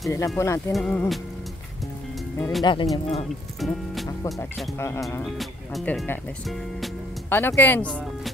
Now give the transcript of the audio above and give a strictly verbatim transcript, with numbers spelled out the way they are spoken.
Bili lang po natin ng merendala niya mga ano, akot at saka uh, materials. Ano, Kens?